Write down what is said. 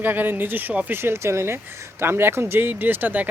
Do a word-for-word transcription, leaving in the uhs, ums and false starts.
কাকারের নিজস্ব অফিসিয়াল চ্যানেলে। তো আমরা এখন যেই ড্রেসটা দেখা।